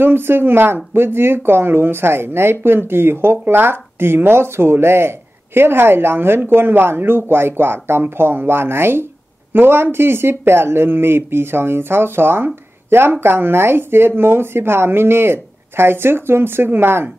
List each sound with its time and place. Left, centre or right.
0.0 s speech: right